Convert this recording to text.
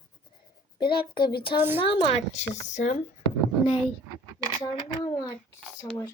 Bir dakika, bir tane daha mı açsam? Ney? Bir tane daha mı açsam?